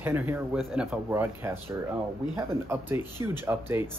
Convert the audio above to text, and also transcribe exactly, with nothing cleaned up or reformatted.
Tanner here with N F L Broadcaster. Uh, we have an update, huge update.